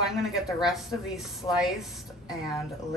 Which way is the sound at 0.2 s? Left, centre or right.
Centre.